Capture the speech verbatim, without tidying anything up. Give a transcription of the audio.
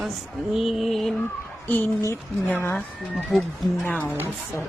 As in, init nga bugnaw. So,